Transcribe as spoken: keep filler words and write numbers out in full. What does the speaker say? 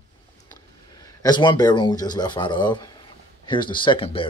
That's one bedroom we just left out of. Here's the second bedroom.